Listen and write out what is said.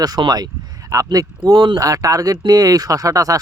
সময় আপনি কোন টার্গেট নিয়ে এই শশাটা চাষ